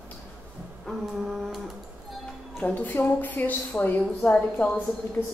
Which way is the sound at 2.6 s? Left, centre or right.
Left.